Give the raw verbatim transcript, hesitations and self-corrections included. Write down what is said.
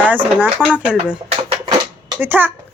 আসবে না, এখনও খেলবে। তুই থাক।